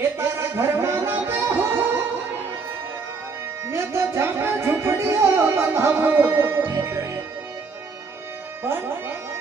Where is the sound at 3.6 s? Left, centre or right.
Right.